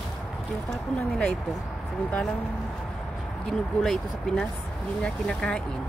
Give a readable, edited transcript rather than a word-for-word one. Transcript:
Tinatapon lang nila ito. Samantalang ginugulay ito sa Pinas. Hindi nila kinakain.